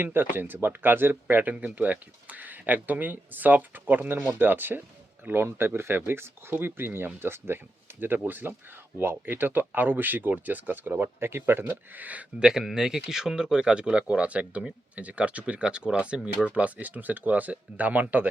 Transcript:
প্রিন্টটা change, but কাজের pattern কিন্তু একই। একদমই সফট কটনের মধ্যে আছে, লন টাইপের ফ্যাব্রিক্স, খুবই প্রিমিয়াম। জাস্ট দেখেন, যেটা বলছিলাম, ওয়াও, এটা তো আরও বেশি গর্জিয়াস কাজ করা, বাট একই প্যাটার্নের। দেখেন নেকে কি সুন্দর করে কাজগুলো করা আছে, একদমই এই যে কারচুপির কাজ করা আছে, mirror plus stone set করা আছে। দামানটা।